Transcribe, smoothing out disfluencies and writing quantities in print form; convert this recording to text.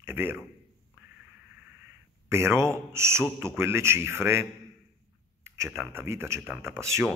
È vero. Però sotto quelle cifre c'è tanta vita, c'è tanta passione.